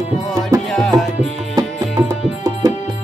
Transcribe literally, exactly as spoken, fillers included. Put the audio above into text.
Kodia.